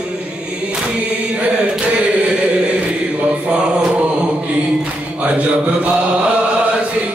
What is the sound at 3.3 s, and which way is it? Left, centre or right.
Mantra, right.